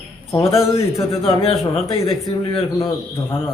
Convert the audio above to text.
ক্ষমতা যদি দিত, তো আমি আর সরকার থেকে এক্সট্রিম লিভের কোনো দরকার।